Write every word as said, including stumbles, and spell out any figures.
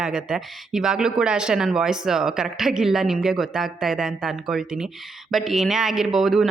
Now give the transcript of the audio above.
ಆಗುತ್ತೆ. ಇವಾಗಲೂ ಕೂಡ ಅಷ್ಟೇ, ನನ್ನ ವಾಯ್ಸ್ ಕರೆಕ್ಟಾಗಿಲ್ಲ, ನಿಮಗೆ ಗೊತ್ತಾಗ್ತಾ ಇದೆ ಅಂತ ಅಂದ್ಕೊಳ್ತೀನಿ. ಬಟ್ ಏನೇ ಆಗಿರ್ಬೋದು.